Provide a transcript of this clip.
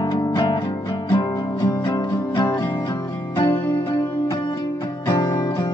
(no speech)